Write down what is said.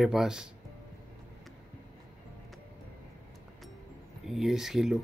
पास ये इसकी लुक।